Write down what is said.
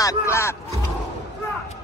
Clap, clap.